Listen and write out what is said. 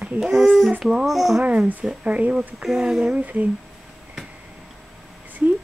He has these long arms that are able to grab everything. See?